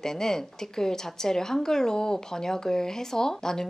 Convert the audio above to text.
때는 article 자체를 한글로 번역을 해서 나누면.